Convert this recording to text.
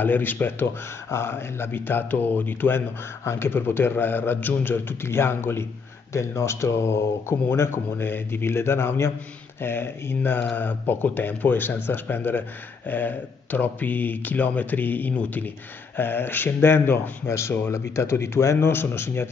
Rispetto all'abitato di Tuenno, anche per poter raggiungere tutti gli angoli del nostro comune, comune di Ville d'Anaunia, in poco tempo e senza spendere troppi chilometri inutili. Scendendo verso l'abitato di Tuenno sono segnati